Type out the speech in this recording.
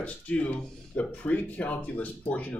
Let's do the pre-calculus portion of